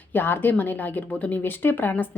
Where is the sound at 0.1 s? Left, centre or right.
Left.